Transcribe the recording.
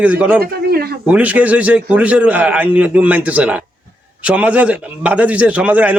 কোনো police case হয়েছে, পুলিশের আইন মানতেছে না, সমাজে বাধা দিচ্ছে, সমাজের আইন।